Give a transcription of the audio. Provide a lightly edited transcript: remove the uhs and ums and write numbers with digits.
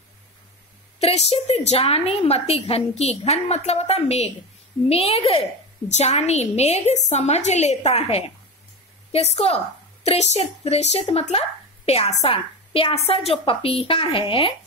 तृषित जानी मति घन की, घन मतलब होता है मेघ, मेघ जानी, मेघ समझ लेता है किसको? तृषित, तृषित मतलब प्यासा, प्यासा जो पपीहा है।